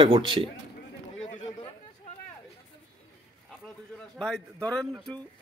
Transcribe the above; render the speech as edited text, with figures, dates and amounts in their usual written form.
করছি। ভাই ধরেন একটু।